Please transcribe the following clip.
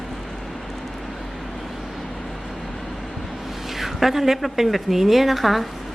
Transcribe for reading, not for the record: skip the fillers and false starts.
แล้วถ้าเล็บเราเป็นแบบนี้เนี่ยนะคะ